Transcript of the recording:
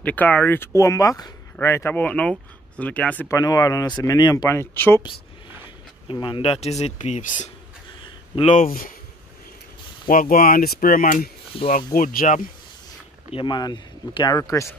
The car reach home back right about now. So you can see on the wall and see my name on the Chupz. Yeah, man, that is it, peeps. Love what go on, the spray man do a good job. Yeah, man, you can request.